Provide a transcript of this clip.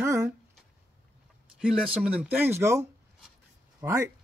Turn, he let some of them things go, right?